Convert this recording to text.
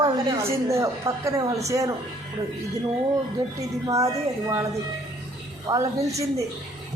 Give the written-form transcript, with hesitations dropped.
వాళ్ళు పిలిచింది పక్కనే వాళ్ళ చేను. ఇప్పుడు ఇది నువ్వు గట్టి, ఇది మాది, అది వాళ్ళది. వాళ్ళు పిలిచింది.